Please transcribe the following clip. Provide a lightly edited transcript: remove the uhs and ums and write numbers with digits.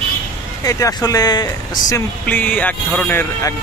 এটা আসলে সিম্পলি এক ধরনের এক